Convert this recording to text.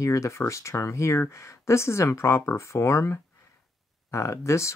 Here, the first term here. This is in proper form. This